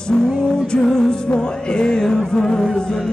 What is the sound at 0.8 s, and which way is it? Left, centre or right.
Music, centre.